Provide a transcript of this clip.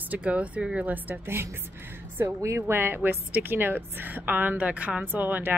To go through your list of things. So we went with sticky notes on the console, and Dad